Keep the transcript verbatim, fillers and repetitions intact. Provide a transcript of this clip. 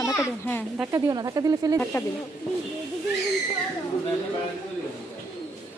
ধাক্কা দিও, হ্যাঁ ধাক্কা দিও না, ধাক্কা দিলে ফেলে ধাক্কা দিও।